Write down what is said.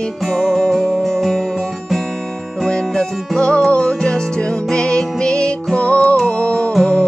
Cold. The wind doesn't blow just to make me cold.